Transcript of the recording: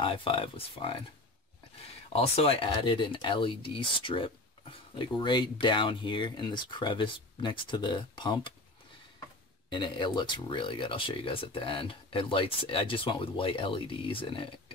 i5 was fine. Also, I added an LED strip like right down here in this crevice next to the pump, and it looks really good. I'll show you guys at the end. It lights. I just went with white LEDs, and it